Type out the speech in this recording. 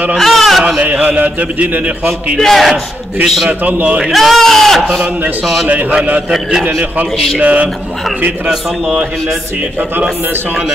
الناس عليها لا تبديل لخلق الله. فطرة الله التي فطر الناس عليها لا تبديل لخلق الله. فطرة الله التي فطر الناس عليها.